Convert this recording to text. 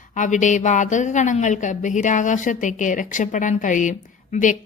അവിടെ വാതക കണങ്ങൾക്ക് ബഹിരാകാശത്തേക്ക് രക്ഷപ്പെടാൻ കഴിയും.